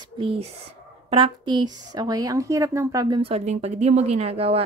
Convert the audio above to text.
Please. Practice. Okay? Ang hirap ng problem solving pag di mo ginagawa.